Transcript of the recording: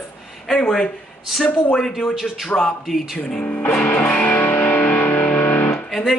Anyway, simple way to do it, just drop D tuning. And they